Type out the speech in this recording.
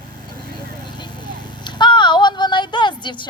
А, он вона йде з дівчатами.